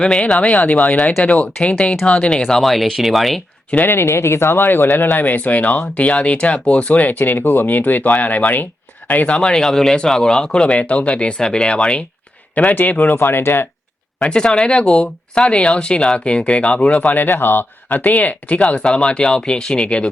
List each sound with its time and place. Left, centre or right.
0.0 s speech: centre
0.3 s speech: left
2.5 s speech: centre
3.8 s speech: left
9.4 s speech: centre
12.5 s speech: left
13.1 s speech: left
14.2 s speech: centre
17.2 s speech: left
18.8 s speech: centre